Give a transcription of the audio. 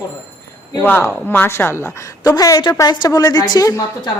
Wow, মাশাআল্লাহ। তো ভাই, এটার প্রাইসটা বলে দিচ্ছি। মাত্র।